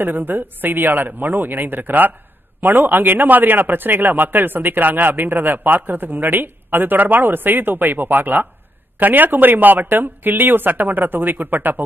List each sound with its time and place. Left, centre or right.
0.0 s a man's voice: right